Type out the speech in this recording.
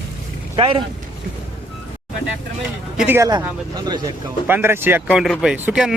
काय रे, किती गेला? 1551 रुपये. सुक्या.